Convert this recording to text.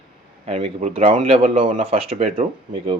And మీకు ఇప్పుడు ground లెవెల్లో ఉన్న ఫస్ట్ బెడ్రూమ్ మీకు.